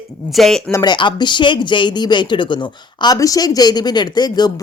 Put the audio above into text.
നമ്മുടെ അഭിഷേക് ജയ്ദീപ് ഏറ്റെടുക്കുന്നു. അഭിഷേക് ജയ്ദീപിന്റെ അടുത്ത്.